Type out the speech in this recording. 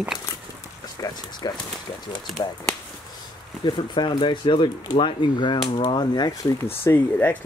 It's got you, it's got you, it's got you. That's the back. Different foundation, the other lightning ground rod, and actually you can see it actually.